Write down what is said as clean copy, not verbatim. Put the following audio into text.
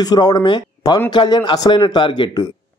తీసుకురావడమే పవన్ కళ్యాణ్ అసలైన టార్గెట్.